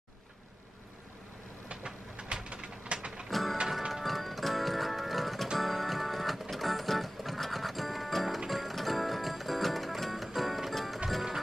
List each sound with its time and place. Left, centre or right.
2.2 s a sound: right
2.5 s train: right
3.3 s music: centre